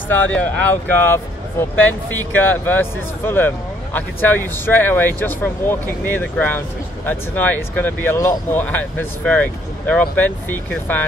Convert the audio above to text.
Estadio Algarve for Benfica versus Fulham. I can tell you straight away, just from walking near the ground, that tonight is going to be a lot more atmospheric. There are Benfica fans.